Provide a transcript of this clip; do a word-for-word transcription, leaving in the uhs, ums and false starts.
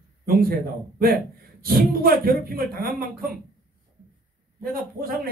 용서해다오. 왜? 친구가 괴롭힘을 당한 만큼 내가 보상을.